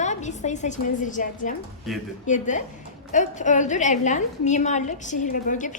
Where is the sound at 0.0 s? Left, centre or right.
Centre.